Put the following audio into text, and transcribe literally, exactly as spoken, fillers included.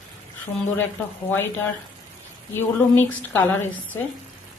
সুন্দর একটা হোয়াইট আর yellow mixed colour এসছে।